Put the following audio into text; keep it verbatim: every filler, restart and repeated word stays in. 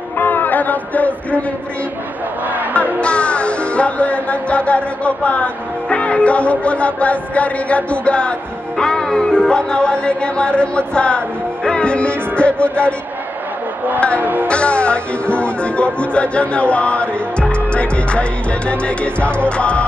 And I'm still screaming free. Nna le wena ntjaka re kopane. Ka hopola bus ka re ka Tugati. Bana wa lenge mare motshabi. Di mixtape tsa di A ke khutse ko khutsa January. Ne ke chaile ne ne ke sa robala.